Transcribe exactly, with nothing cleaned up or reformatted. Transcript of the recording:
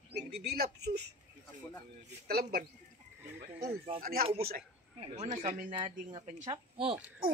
Nagdibilap sus. Talamban. Oh, ani ha ubos ay. Una kami na di nga pensyap. Oh.